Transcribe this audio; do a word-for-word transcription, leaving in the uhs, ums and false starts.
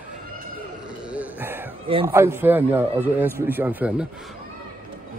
Ein Fan, ja, also er ist wirklich ein Fan, ne?